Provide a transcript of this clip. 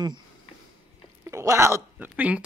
Wow, thank